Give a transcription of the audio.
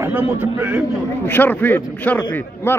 احنا متبعين ديالك. مشرفين مشرفين.